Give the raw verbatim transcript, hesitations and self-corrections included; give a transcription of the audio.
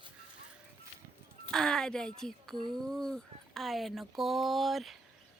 આ રહ્યા ચીકુ, આ એનો કોર.